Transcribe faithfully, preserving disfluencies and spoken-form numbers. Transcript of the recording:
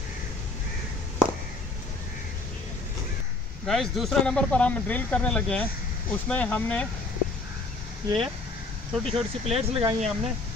Guys दूसरे number पर हम ड्रिल करने लगे हैं, उसमें हमने ये छोटी छोटी सी प्लेट्स लगाई हैं हमने।